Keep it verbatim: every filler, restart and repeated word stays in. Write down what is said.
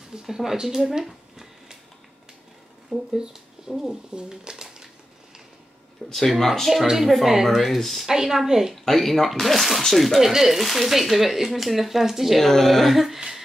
Can I come up with gingerbread man? Walkers. Ooh. Ooh. Too much. Can't even Here gingerbread man. find where it is. eighty-nine p. eighty-nine. That's not too bad. Yeah, it's the pizza, but it's missing the first digit. Yeah.